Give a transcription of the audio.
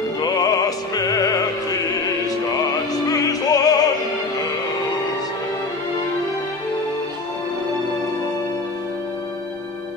Das merkt ich ganz besonders.